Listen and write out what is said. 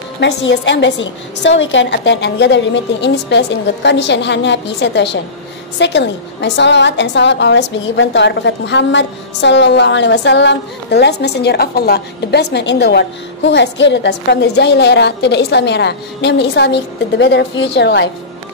Mercies and blessing, so we can attend and gather the meeting in this place in good condition and happy situation. Secondly, my salawat and salam always be given to our Prophet Muhammad sallallahu alaihi wasallam, the last messenger of Allah, the best man in the world, who has guided us from the Jahiliyah era to the Islam era, namely Islamic to the better future life.